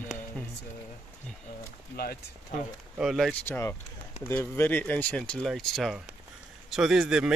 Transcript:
It's a light tower. Oh, light tower. The very ancient light tower. So this is the